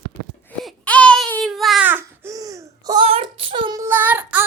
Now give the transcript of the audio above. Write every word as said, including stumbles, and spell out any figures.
Eyvah! Hortumlar.